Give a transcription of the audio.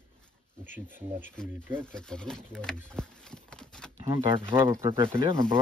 Учиться на 4,5 от подружки Ларисы. Ну так, жила тут какая-то Лена, была.